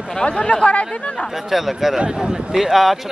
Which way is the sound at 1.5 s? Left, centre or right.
Centre.